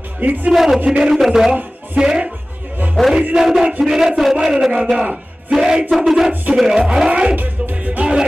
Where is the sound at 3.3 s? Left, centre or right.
Centre.